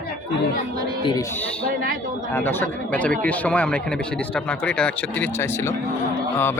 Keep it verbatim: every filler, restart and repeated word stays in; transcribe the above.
তিরিশ। তিরিশ। দর্শক, বেচা বিক্রির সময় আমরা এখানে বেশি ডিস্টার্ব না করি। এটা একশো তিরিশ চাইছিল। আহ,